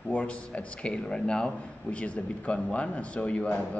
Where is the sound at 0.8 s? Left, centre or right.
Centre.